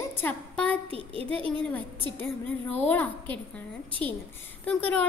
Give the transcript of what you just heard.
ചപ്പാത്തി ഇത് ഇങ്ങനെ വച്ചിട്ട് നമ്മൾ റോളാക്കി എടുക്കുകയാണ് ചെയ്യുന്നത്. അപ്പോൾ നമുക്ക് റോൾ.